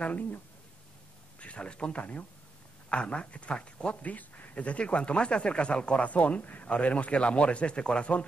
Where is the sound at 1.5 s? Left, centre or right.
Left.